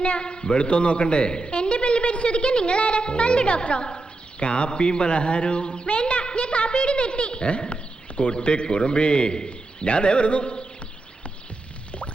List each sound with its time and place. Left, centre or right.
0.0 s a man's voice: left